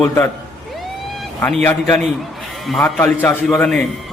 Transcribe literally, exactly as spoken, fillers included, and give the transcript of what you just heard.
बोलतात आणि या ठिकाणी महाकालीच्या आशीर्वादाने.